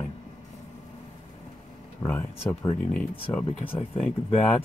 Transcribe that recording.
Right, so pretty neat. So because I think that